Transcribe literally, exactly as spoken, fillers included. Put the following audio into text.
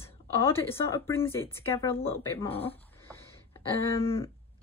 Odd, it sort of brings it together a little bit more. Um,